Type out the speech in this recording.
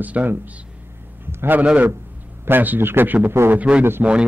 Stones. I have another passage of Scripture before we're through this morning.